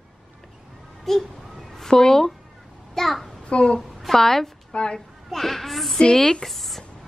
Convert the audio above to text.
4, 4, 5, 5, 6.